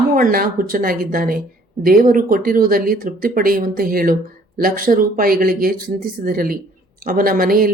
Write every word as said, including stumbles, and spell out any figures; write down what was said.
ರಾಮು ಅಣ್ಣ ಹುಚ್ಚನಾಗಿದ್ದಾನೆ. ದೇವರು ಕೊಟ್ಟಿರುವುದರಲ್ಲಿ ತೃಪ್ತಿ ಪಡೆಯುವಂತೆ ಹೇಳು. ಲಕ್ಷ ರೂಪಾಯಿಗಳಿಗೆ ಚಿಂತಿಸದಿರಲಿ. ಅವನ ಮನೆಯಲ್ಲಿ.